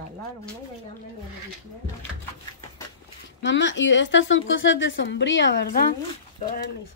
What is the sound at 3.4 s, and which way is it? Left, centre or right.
Speech, left.